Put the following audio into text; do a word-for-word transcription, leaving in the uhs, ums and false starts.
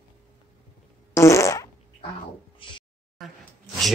Ouch.